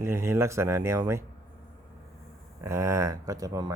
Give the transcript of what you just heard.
เห็นลักษณะแนวไหม ก็จะประมาณ